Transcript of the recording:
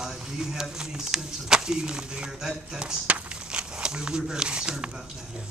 Do you have any sense of feeling there? We're very concerned about that. Yeah.